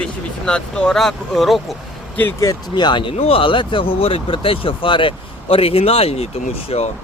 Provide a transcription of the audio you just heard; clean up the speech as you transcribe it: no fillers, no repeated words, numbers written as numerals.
2018 року, тільки тьмяні. Ну, але це говорить про те, що фари оригінальні, тому що.